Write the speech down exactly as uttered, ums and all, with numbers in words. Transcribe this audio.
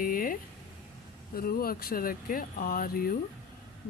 A, ರು ಅಕ್ಷರಕ್ಕೆ are you.